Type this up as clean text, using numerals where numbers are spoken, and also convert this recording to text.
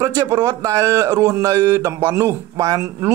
ប្រជាពលរដ្ឋដែលរស់នៅតំបន់នោះបានល